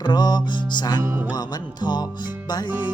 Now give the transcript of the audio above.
รอ ซ่างหัวมันเถาะใบ